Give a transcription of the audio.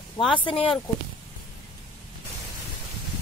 வாசனையாக இருக்கும்.